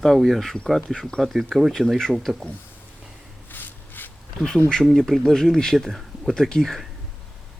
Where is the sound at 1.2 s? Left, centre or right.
Centre.